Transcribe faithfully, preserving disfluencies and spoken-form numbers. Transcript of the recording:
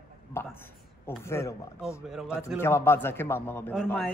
Buzz. Ovvero Buzz. Ovvero Buzz. Mi chiama Buzz anche mamma, va bene. Ormai.